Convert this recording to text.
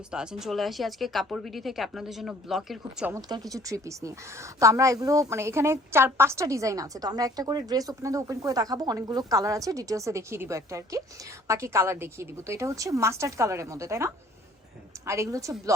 সুস্থ আছেন। চলে আসি আজকে কাপড় বিডি থেকে আপনাদের জন্য ব্লকের খুব চমৎকার কিছু থ্রি পিস নিয়ে। তো আমরা এগুলো মানে এখানে 4-5টা ডিজাইন আছে, তো আমরা একটা করে ড্রেস আপনাদের ওপেন করে দেখাবো। অনেকগুলো কালার আছে, ডিটেলসে দেখিয়ে দিব একটা আর কি, বাকি কালার দেখিয়ে দিব। তো এটা হচ্ছে মাস্টার্ড কালারের মধ্যে, তাই না? আর এগুলো হচ্ছে ব্লক।